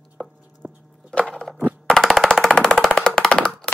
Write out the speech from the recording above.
(no speech)